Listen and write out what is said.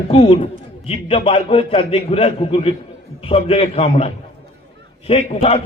কুকুর জিভটা বার করে চারদিক ঘুরে কুকুরকে সব জায়গায় কামড়ায়। সেই কুকুর।